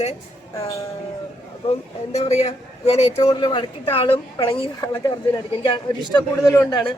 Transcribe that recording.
അപ്പം എന്താ പറയുക, ഞാൻ ഏറ്റവും കൂടുതൽ വഴക്കിട്ട ആളും പിണങ്ങിയ ആളൊക്കെ അർജുനായിരിക്കും. എനിക്ക് ഒരു ഇഷ്ടം കൂടുതലുകൊണ്ടാണ്.